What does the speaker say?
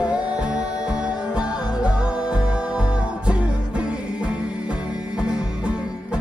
Where I long to be.